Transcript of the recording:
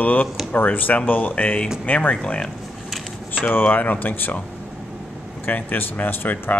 Look or resemble a mammary gland? So I don't think so. Okay, there's the mastoid process.